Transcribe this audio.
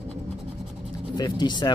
57.